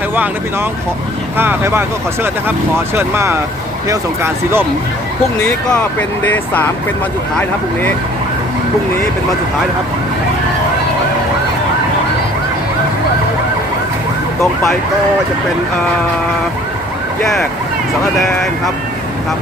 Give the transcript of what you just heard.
รว่างนะพี่น้องขอถ้าใครว่างก็ขอเชิญนะครับ ขอเชิญมาเที่ยวสงกรานต์สีลมพรุ่งนี้ก็เป็น day 3เป็นวันสุดท้ายนะครับพรุ่งนี้เป็นวันสุดท้ายนะครับ ตรงไปก็จะเป็น แยกสารแดงครับครับ